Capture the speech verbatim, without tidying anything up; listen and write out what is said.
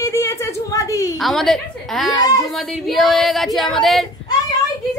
দিয়েছে ঝুমাদি। আমাদের, হ্যাঁ, ঝুমাদির বিয়ে হয়ে গেছে আমাদের। এই।